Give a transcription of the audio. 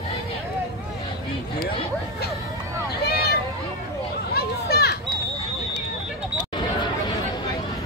Why you stop?